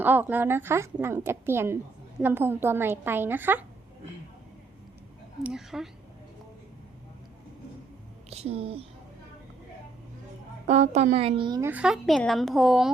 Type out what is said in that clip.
ออกแล้วนะคะ หลังจากเปลี่ยนลำโพงตัวใหม่ไปนะคะ นะคะ โอเค ก็ประมาณนี้นะคะ เปลี่ยนลำโพง